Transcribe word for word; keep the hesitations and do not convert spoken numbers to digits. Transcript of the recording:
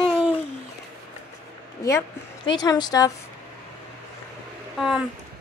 Yep, three times stuff. Um.